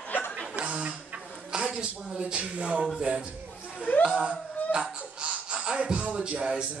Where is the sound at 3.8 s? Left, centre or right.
Left.